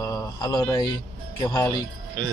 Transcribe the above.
Halo Rai, كيف حالك؟